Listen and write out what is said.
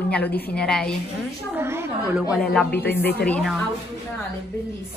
Lo definirei. Eccolo qual è l'abito in vetrina. Autunnale, bellissimo.